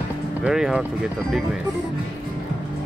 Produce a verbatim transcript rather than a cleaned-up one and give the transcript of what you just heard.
Very hard to get the big wins.